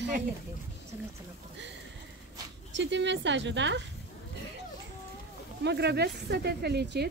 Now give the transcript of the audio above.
Citim mesajul, da? Mă grăbesc să te felicit.